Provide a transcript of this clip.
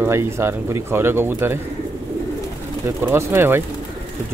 भाई सहारनपुरी खौरे कबूतर है, तो क्रॉस में है भाई। तो।